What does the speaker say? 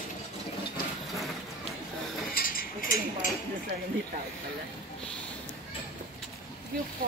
Okay, humawak na sa may tao pala.